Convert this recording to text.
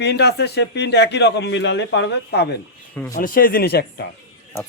Print আছে, সে print একই রকম মিলালে পাবেন, মানে সেই জিনিস একটা। আচ্ছা।